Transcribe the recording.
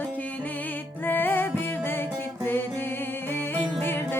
Kilitle, bir de kilitledin, bir de.